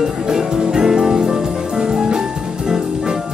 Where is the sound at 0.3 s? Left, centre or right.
Centre.